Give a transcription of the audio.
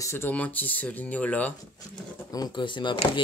Ce Tomantis lineola. Donc c'est ma plus vieille.